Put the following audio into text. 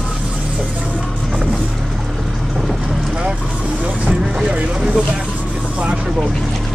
Back. You don't see where we are. You're not going to go back and get the flasher boat.